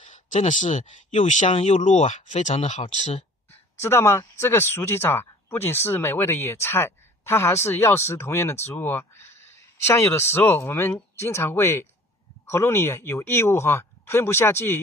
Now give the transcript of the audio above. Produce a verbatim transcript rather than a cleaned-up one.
真的是又香又糯啊，非常的好吃。知道吗？这个鼠曲草啊，不仅是美味的野菜，它还是药食同源的植物哦。像有的时候我们经常会喉咙里有异物哈，吞不下去。